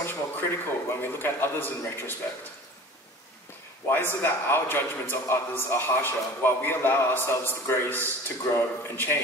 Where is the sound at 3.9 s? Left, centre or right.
Left.